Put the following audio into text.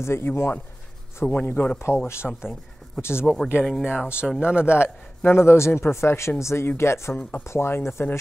That you want for when you go to polish something, which is what we're getting now. So none of those imperfections that you get from applying the finish.